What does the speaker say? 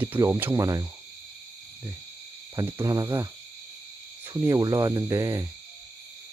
반딧불이 엄청 많아요. 네, 반딧불 하나가 손 위에 올라왔는데.